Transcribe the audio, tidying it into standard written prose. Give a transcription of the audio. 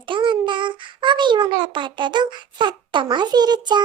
வந்தான். அவன் இவங்கள பார்த்ததும் சத்தமா சிரிச்சான்.